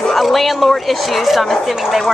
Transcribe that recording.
A landlord issue, so I'm assuming they weren't.